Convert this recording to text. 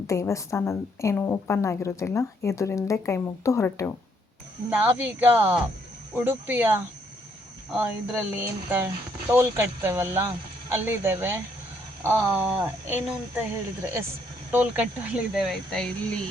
ದೇವಸ್ಥಾನ ಏನು ಓಪನ್ ಆಗಿರೋದಿಲ್ಲ, ಎದುರಿಂದಲೇ ಕೈ ಮುಗಿದು ಹೊರಟೆವು. ನಾವೀಗ ಉಡುಪಿಯ ಇದರಲ್ಲಿ ಎಂತ ಟೋಲ್ ಕಟ್ತೇವಲ್ಲ, ಅಲ್ಲಿದ್ದೇವೆ. ಏನು ಅಂತ ಹೇಳಿದರೆ, ಎಸ್, ಟೋಲ್ ಕಟ್ಟಲ್ಲಿದ್ದೇವೆ ಆಯಿತಾ. ಇಲ್ಲಿ.